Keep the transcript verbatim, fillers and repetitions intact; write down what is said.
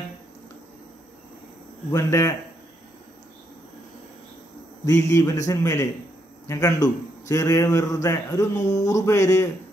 ഇവന്റെ ദിലീപിന്റെ സിനിമയിൽ ഞാൻ കണ്ടു, ചെറിയ വെറുതെ ഒരു നൂറ് പേര്.